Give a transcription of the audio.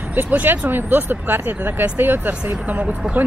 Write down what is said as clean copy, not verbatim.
То есть, получается, у них доступ к карте это так и остается, раз они потом могут спокойно.